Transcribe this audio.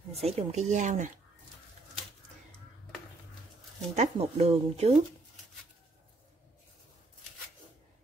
Mình sẽ dùng cái dao nè, mình tách một đường trước.